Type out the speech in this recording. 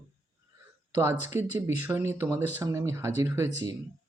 তো আজকের যে বিষয় নিয়ে তোমাদের সামনে আমি হাজির হয়েছি,